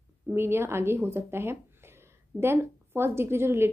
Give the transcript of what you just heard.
Mania आगे हो सकता है। Then first degree जो रिलेटेड।